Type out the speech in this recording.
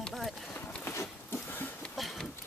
My butt.